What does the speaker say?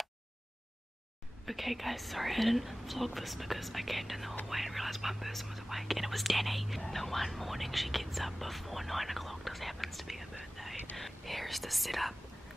Okay guys, sorry I didn't vlog this because I came down the hallway and realized one person was awake and it was Danny. The one morning she gets up before 9 o'clock, this happens to be her birthday. Here's the setup.